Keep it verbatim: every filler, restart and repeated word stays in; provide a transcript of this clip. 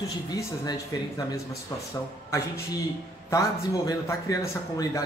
De vistas, né, diferentes da mesma situação. A gente tá desenvolvendo, tá criando essa comunidade.